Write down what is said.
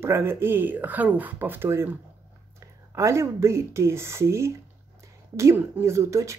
И харуф повторим. Алиф, Б, Т, С. Гим внизу точка.